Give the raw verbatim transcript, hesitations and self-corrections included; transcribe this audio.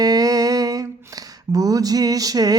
বুঝি সে।